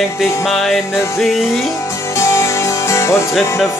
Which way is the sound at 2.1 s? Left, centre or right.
Left.